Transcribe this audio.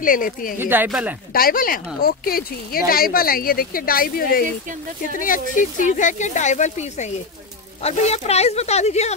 ले लेती हैं। ये डाइबल है। डाइबल है, ओके जी, ये डाइबल है। ये देखिए डाई भी हो जाएगी। कितनी अच्छी चीज है कि डाइबल पीस है ये। और भैया प्राइस बता दीजिए।